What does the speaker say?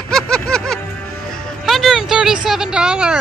$137.